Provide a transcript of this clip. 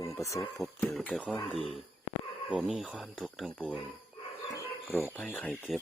งประสบพบเจอแต่ความดี บ่มีความทุกข์ทั้งปวง โรคภัยไข้เจ็บ